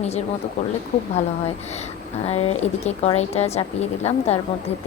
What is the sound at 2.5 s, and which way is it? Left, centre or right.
A woman's voice, left.